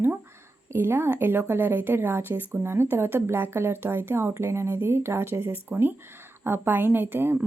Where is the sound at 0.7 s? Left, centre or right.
Right.